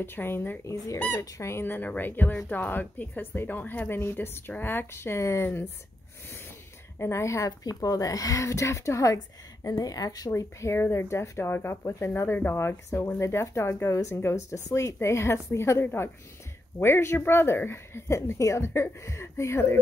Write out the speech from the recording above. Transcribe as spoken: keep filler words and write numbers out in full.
Train. They're easier to train than a regular dog because they don't have any distractions. And I have people that have deaf dogs, and they actually pair their deaf dog up with another dog. So when the deaf dog goes and goes to sleep, they ask the other dog, "Where's your brother?" And the other, the other